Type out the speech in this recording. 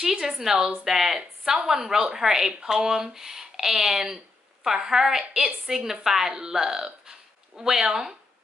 She just knows that someone wrote her a poem and for her, it signified love. Well,